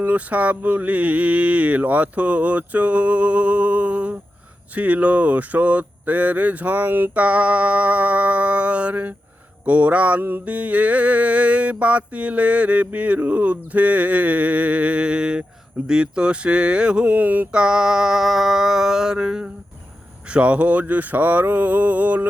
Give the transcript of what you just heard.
সাবলীল অথচ ছিল সত্যের ঝঙ্কার। কোরআন দিয়ে বাতিলের বিরুদ্ধে দিত সে হুঙ্কার। সহজ সরল।